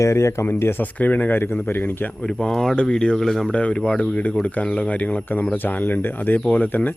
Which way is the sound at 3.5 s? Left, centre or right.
Centre.